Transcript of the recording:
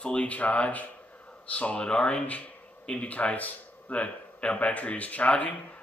Fully charged, solid orange indicates that our battery is charging.